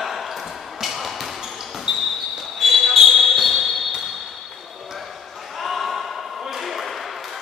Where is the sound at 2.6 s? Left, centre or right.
Centre.